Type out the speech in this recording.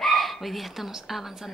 Hoy día estamos avanzando.